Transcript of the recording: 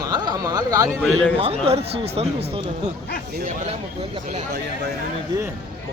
మాలు కాదు. చూస్తాను చూస్తాను. నేను చెప్పలే, 30,000 చెప్పలే. 15 నీకు.